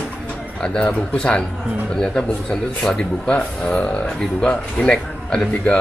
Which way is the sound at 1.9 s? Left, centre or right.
Centre.